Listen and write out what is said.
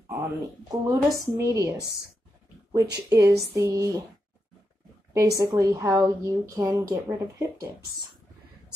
On the gluteus medius, which is the basically how you can get rid of hip dips.